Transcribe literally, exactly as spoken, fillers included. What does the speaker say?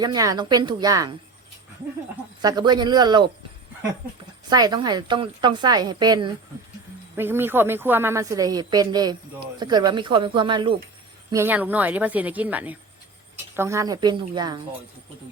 ยำยาต้องเป็นทุกอย่าง สักกระเบื้อยันเลือดหลบ ใส่ต้องให้ต้องต้องใส่ให้เป็น มันมีครอบมีครัวมามันสิได้เฮ็ดเป็นเด้ โดย ถ้าเกิดว่ามีครอบมีครัวมาลูกเมียย่าลูกน้อยได้ภาษีได้กินบัดนี้ ต้องห้ามให้เป็นทุกอย่าง คอยทุกทุก